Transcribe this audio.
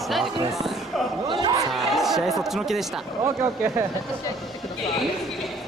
さあ、試合そっちのけでした。オッケーオッケー。